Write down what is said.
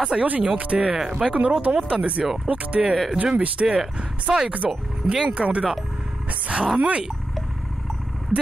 朝4時に起きて、バイク乗ろうと思ったんですよ。起きて、準備して、さあ行くぞ。玄関を出た。寒い。で、